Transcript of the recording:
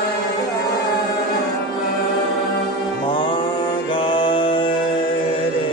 Ma ga.